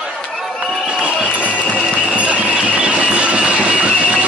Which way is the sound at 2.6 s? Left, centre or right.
Right.